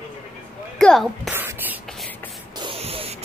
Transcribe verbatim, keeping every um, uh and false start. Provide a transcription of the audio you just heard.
Go.